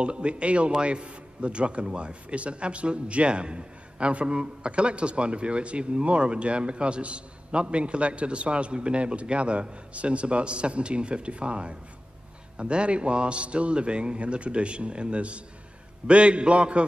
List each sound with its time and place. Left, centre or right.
0.0 s a man's voice: right